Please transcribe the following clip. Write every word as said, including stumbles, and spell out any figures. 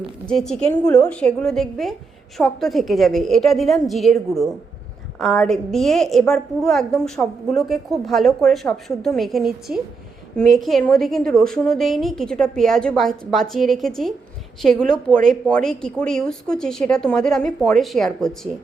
যে চিকেনগুলো সেগুলো দেখবে শক্ত থেকে যাবে। এটা দিলাম জিরের গুঁড়ো। আর দিয়ে এবার পুরো একদম সবগুলোকে খুব ভালো করে সব শুদ্ধ মেখে নিচ্ছি। মেখে এর মধ্যে কিন্তু রসুনও দেইনি, কিছুটা পেঁয়াজও বাঁচিয়ে রেখেছি, সেগুলো পরে পরে কী করে ইউজ করছি সেটা তোমাদের আমি পরে শেয়ার করছি।